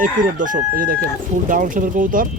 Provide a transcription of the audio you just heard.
Accurate দর্শক, এই যে দেখেন ফুল ডাউন শেপের কবুতর।